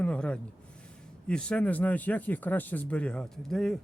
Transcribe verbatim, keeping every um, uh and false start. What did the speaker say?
Виноградні. І все не знають, як їх краще зберігати. Де.